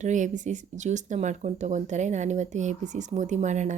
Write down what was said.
ABC ಜ್ಯೂಸನ್ನ ಮಾಡ್ಕೊಂಡು ತೊಗೊತಾರೆ. ನಾನಿವತ್ತು ABC smoothie ಮಾಡೋಣ.